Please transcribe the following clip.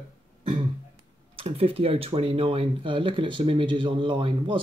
And 50029, looking at some images online, was